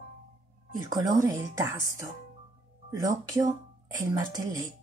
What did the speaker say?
Il colore è il tasto, l'occhio è il martelletto.